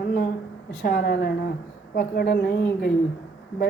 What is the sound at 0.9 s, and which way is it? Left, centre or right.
A woman's voice, left.